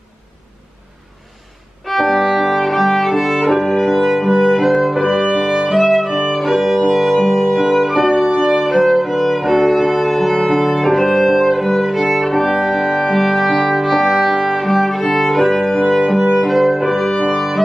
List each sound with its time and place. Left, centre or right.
1.9 s music: centre
3.6 s music: centre
5.0 s music: centre
5.7 s music: centre
6.3 s violin: centre
6.9 s music: centre
8.4 s violin: centre
12.6 s music: centre